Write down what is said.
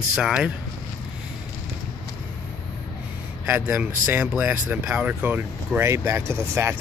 Inside, had them sandblasted and powder coated gray back to the factory.